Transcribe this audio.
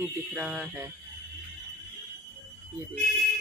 दिख रहा है। ये देखिए।